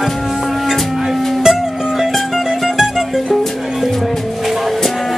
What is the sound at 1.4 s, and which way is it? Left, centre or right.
Music, centre.